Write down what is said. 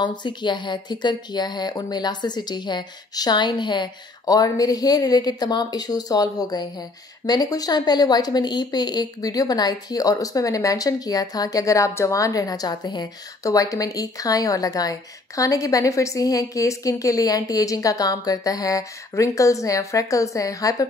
Bouncy किया है, thicker किया है, उनमें इलास्टिसिटी है, शाइन है और मेरे हेयर रिलेटेड तमाम इश्यूज सॉल्व हो गए हैं। मैंने कुछ टाइम पहले विटामिन ई पे एक वीडियो बनाई थी और उसमें मैंने मेंशन किया था कि अगर आप जवान रहना चाहते हैं तो विटामिन ई खाएं और लगाएं। खाने के बेनिफिट्स ये हैं कि स्किन के लिए एंटी एजिंग का काम करता है, रिंकल्स हैं, फ्रैकल्स हैं, हाइपर।